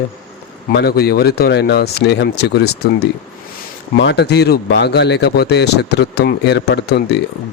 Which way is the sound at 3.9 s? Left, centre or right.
Left.